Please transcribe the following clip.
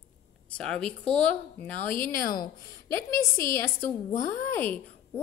So are we cool? Now you know. Let me see as to why.